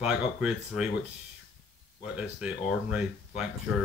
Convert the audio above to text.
Back upgrade 3, which is the ordinary Vanquisher.